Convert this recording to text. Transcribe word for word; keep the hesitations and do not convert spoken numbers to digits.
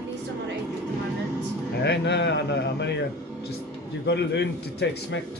At least I'm not angry at the moment. Hey, no, I know. I'm only uh, just you've got to learn to take smack.